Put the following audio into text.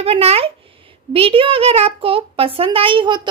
बनाएं। वीडियो अगर आपको पसंद आई हो तो।